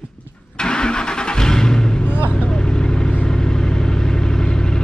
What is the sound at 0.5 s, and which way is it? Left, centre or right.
Vehicle, left.